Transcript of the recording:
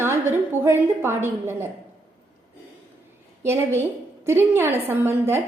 நால்வரும் புகழ்ந்து பாடியுள்ளனர். எனவே திருஞான சம்பந்தர்,